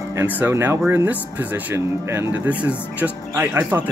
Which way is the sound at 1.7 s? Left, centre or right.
Right.